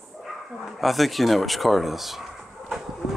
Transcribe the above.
I think you know which car it is.